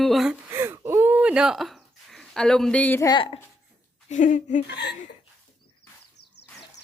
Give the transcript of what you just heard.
อู้เนาะ อารมณ์ดีแท้